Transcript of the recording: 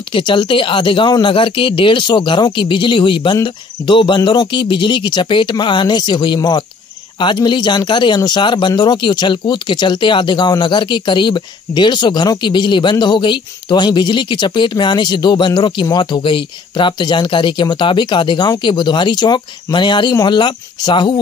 के चलते आदेगांव नगर के 150 घरों की बिजली हुई बंद, 2 बंदरों की बिजली की चपेट में आने से हुई मौत। आज मिली जानकारी अनुसार बंदरों की उछलकूद के चलते आदेगांव नगर के करीब 150 घरों की बिजली बंद हो गई, तो वहीं बिजली की चपेट में आने से 2 बंदरों की मौत हो गई। प्राप्त जानकारी के मुताबिक आदेगांव के बुधवारी चौक, मनियारी मोहल्ला, साहू।